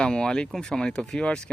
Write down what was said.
আসসালামু আলাইকুম সম্মানিত ভিউয়ার্স।